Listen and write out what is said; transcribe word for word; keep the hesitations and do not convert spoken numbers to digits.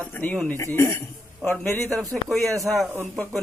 नहीं होनी चाहिए। और मेरी तरफ से कोई ऐसा उन पर कोई।